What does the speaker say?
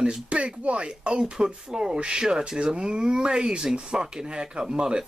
And his big white open floral shirt and his amazing fucking haircut mullet.